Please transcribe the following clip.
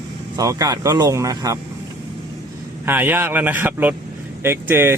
เสาอากาศก็ลงนะครับ หายากแล้วนะครับ รถ XJ